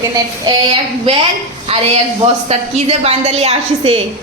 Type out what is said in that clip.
এই এক ব্যাগ আর এই এক বস্তা কি যে বান্দালি আসিছে।